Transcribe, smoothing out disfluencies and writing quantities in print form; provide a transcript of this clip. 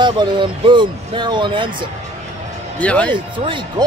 And then boom, Maryland ends it. Yeah, 23 goals.